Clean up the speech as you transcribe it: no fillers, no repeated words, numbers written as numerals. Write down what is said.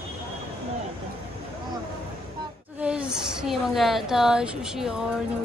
तो गाइस ये मंगाया था सुशी और।